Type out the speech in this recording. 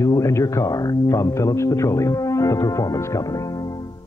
You and your car from Phillips Petroleum, the performance company.